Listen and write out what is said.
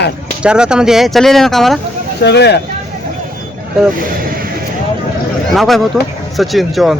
चार दातामध्ये आहे. चालेल ना कामाला? सगळ्या. तर नाव काय होतो? सचिन चव्हाण.